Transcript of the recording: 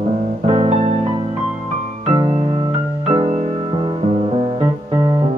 (no speech)